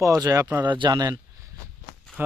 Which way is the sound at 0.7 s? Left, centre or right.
Right.